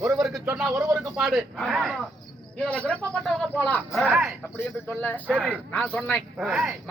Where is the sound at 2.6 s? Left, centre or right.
Centre.